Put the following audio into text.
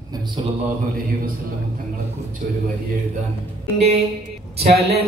നബി സല്ലല്ലാഹു അലൈഹി വസല്ലം തങ്ങളെക്കുറിച്ച് ഒരു വരി എഴുതാൻ ചലന.